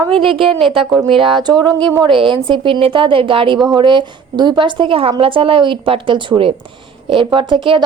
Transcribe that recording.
আওয়ামী লীগের নেতাকর্মীরা চৌরঙ্গি মোড়ে এনসিপির নেতাদের গাড়ি বহরে দুই পাশ থেকে হামলা চালায় ও ইটপাটকেল ছুড়ে। এরপর থেকে।